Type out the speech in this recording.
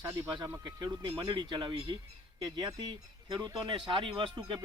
સાદી ભાષામાં કે ખેડૂતની મંડળી ચલાવી છે કે જ્યાંથી ખેડૂતોને સારી વસ્તુ કે.